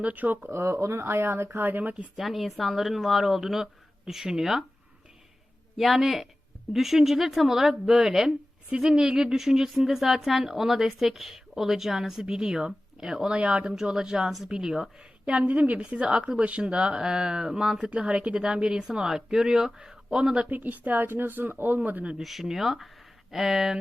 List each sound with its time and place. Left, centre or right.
0.0 s speech: right
0.4 s speech: right
1.5 s speech: right
2.1 s speech: centre
5.7 s a woman's voice: centre
13.3 s a woman's voice: right
15.3 s a woman's voice: right
15.8 s a woman's voice: centre
20.5 s speech: right
22.2 s a woman's voice: centre